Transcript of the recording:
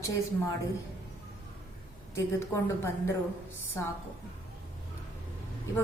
Purchase ಮಾಡಿ ತೆಗೆದುಕೊಂಡು ಬಂದರೂ ಸಾಕು. ಇವಾಗ.